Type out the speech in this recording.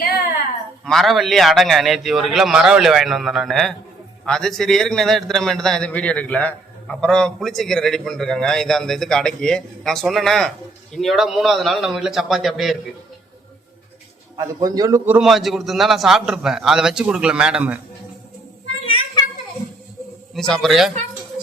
மரவள்ளி அடங்க. நேற்று 1 கிலோ மரவள்ளி வாங்கிட்டு வந்தேன் நான். அது சரி ஏற்கனவே தான் எடுத்துறமேட்டு தான் எதுவும் வீடியோ எடுக்கல. அப்புறம் புளிச்சக்கீரை ரெடி பண்ணிருக்காங்க. இது அந்த இதுக்கு அடக்கி நான் சொன்னேன்னா இன்னையோட 3வது நாள் நம்ம வீட்டில் சப்பாத்தி அப்படியே இருக்கு. அது கொஞ்சோண்டு குருமா வச்சு கொடுத்துருந்தா நான் சாப்பிட்ருப்பேன். அதை வச்சு கொடுக்கல மேடம். நீ சாப்பிட்றியா?